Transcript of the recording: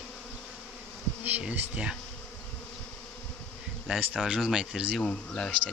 Și ăstea. La ăsta au ajuns mai târziu, la ăștia.